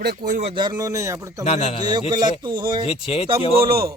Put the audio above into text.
આપણે કોઈ વધારનો નહીં, આપણે તમને જે યોગ્ય લાગતું હોય જે છે એ જ તમે કહેવાનું. બોલો.